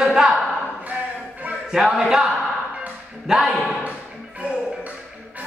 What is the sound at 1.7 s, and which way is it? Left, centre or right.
Speech, centre.